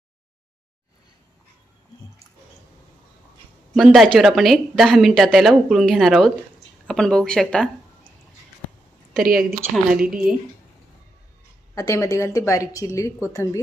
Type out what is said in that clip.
मंद आचेवर आपण एक 10 मिनिटात त्याला उकळून घेणार आहोत. आपण बघू शकता तरी अगदी छान आलेली आहे. आता यामध्ये घालते बारीक चिरलेली कोथिंबीर.